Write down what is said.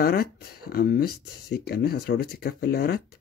4 5 ሲቀነስ 12 ሲካፈል ለ4።